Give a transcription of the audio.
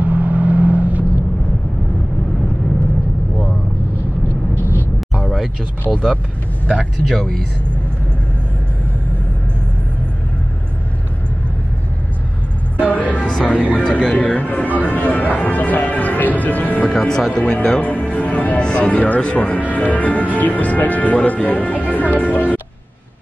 Wow. All right, just pulled up back to Joey's. Deciding what to get here. Look outside the window. See the RS1. What a view.